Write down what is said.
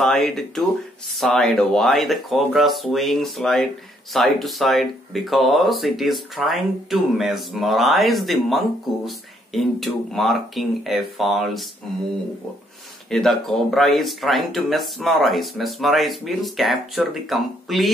Side to side. Why the cobra swings like side to side? Because it is trying to mesmerize the mongoose into marking a false move. The cobra is trying to mesmerize. Mesmerize means capture the complete